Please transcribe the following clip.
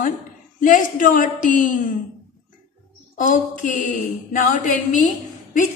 Let's dotting. Okay, now tell me which